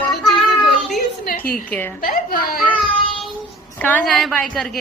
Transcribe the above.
चीजें बोल दी उसने। ठीक है, बाय बाय। कहाँ जाए बाय करके?